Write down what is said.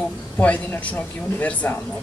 pojedinačnog i univerzalnog.